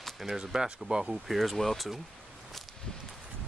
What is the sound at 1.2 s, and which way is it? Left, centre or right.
Speech, centre.